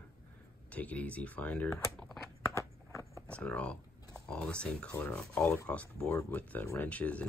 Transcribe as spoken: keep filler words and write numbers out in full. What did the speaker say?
Take it easy finder. So they're all, all the same color all across the board with the wrenches and